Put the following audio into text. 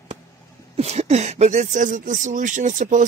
But it says that the solution is supposed